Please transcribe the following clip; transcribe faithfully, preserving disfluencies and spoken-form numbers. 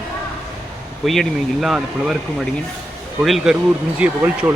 பொய்யடிமை இல்லாத புலவர்க்கும் அடியேன். பொழில் கருவூர் துஞ்சிய புகழ்ச்சோழ.